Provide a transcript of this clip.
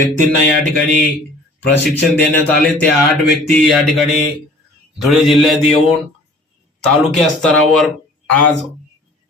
व्यक्तींना या ठिकाणी प्रशिक्षण देण्यात आले. त्या 8 व्यक्ती या ठिकाणी धुळे जिल्ह्यात येऊन तालुक्या स्तरावर आज.